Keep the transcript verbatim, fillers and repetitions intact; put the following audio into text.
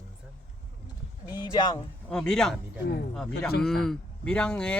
밀양. 어, 밀양. 어, 밀양. 음. 밀양에.